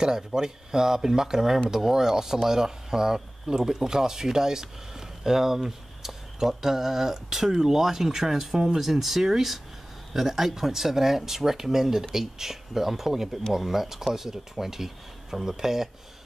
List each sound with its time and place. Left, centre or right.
0.0 s speech: centre